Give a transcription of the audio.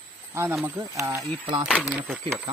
നമുക്ക് ഈ പ്ലാസ്റ്റിക് ഇങ്ങനെ പൊക്കി വെക്കാം.